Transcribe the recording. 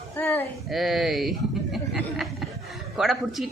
ஏய், கொடை பிடிச்சிக்கிட்டு.